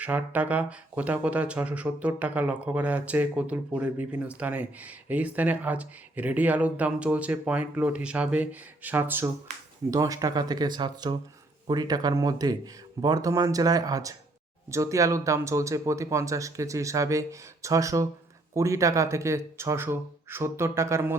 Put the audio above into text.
টাকা, কোথাও কোথাও 670 টাকা লক্ষ্য করা যাচ্ছে কোতুলপুরের বিভিন্ন স্থানে। এই স্থানে আজ রেডি আলুর দাম চলছে পয়েন্ট লোড হিসাবে 710 টাকা থেকে 720 টাকার মধ্যে। বর্ধমান জেলায় আজ জ্যোতি আলুর দাম চলছে প্রতি 50 কেজি হিসাবে 620 টাকা থেকে 670 টাকার মধ্যে।